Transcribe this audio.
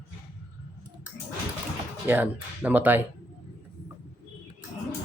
Yan, namatay.